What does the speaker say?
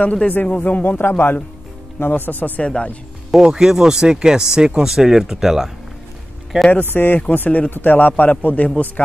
Desenvolver um bom trabalho na nossa sociedade. Por que você quer ser conselheiro tutelar? Quero ser conselheiro tutelar para poder buscar.